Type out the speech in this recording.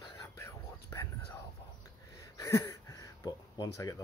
That bit of wood's bent as all fuck. But once I get the